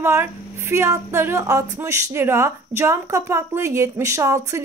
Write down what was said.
Var. Fiyatları 60 lira. Cam kapaklı 76.